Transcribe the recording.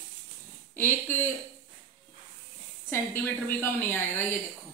1 centimetre भी कम नहीं आएगा। ये देखो।